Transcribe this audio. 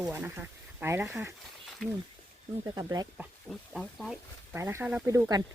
ตัวนะคะ ไปแล้วค่ะ นู่นนู่นไปกับแบล็กไปเอาไซไปแล้วค่ะ เราไปดูกัน